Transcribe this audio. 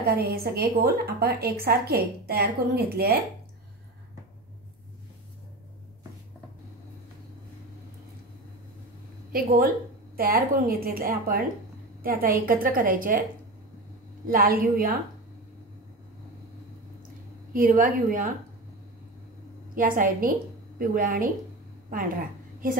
प्रकारे हे सगळे गोल आपण एकसारखे तयार करून घेतले आहेत. हे गोल तयार करून घेतलेले आपण, ते आता एकत्र करायचे आहेत. लाल घेऊया, हिरवा घेऊया, या साईडनी पिवळा आणि पांढरा. हे.